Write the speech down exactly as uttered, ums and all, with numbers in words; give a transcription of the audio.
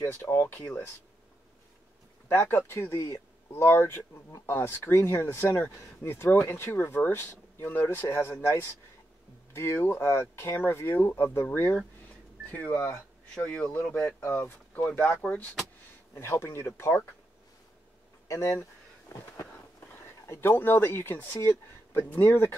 Just all keyless. Back up to the large uh, screen here in the center, when you throw it into reverse, you'll notice it has a nice view, uh, camera view of the rear to uh, show you a little bit of going backwards and helping you to park. And then I don't know that you can see it, but near the